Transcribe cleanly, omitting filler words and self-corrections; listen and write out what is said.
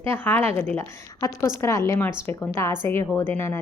ಹಾಳಾಗೋದಿಲ್ಲ. ಅದಕ್ಕೋಸ್ಕರ ಅಲ್ಲೇ ಮಾಡಿಸ್ಬೇಕು ಅಂತ ಆಸೆಗೆ ಹೋದೆ ನಾನು.